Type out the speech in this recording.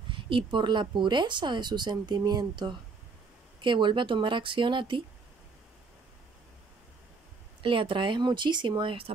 y por la pureza de sus sentimientos, que vuelve a tomar acción a ti. Le atraes muchísimo a esta